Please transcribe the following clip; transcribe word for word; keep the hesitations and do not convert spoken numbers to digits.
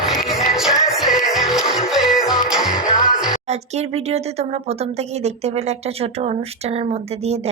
আজকের ভিডিওতে তোমরা প্রথম থেকেই দেখতে পেলে একটা ছোট অনুষ্ঠানের মধ্যে দিয়ে।